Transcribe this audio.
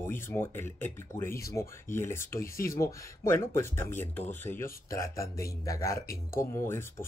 El epicureísmo y el estoicismo. Bueno, pues también todos ellos tratan de indagar en cómo es posible.